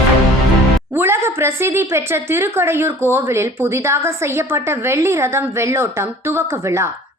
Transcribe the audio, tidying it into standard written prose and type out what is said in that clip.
உலக பிரசித்தி பெற்ற திருக்கடையூர் கோவிலில் புதிதாக செய்யப்பட்ட வெள்ளி ரதம் வெள்ளோட்டம் துவக்க விழா.